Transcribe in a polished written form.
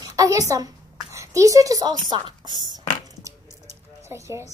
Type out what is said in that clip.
Oh, here's some. These are just all socks. So here's.